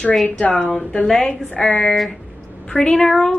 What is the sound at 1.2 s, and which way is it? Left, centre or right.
Speech, centre.